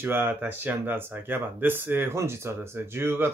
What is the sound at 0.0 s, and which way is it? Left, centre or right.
Speech, right.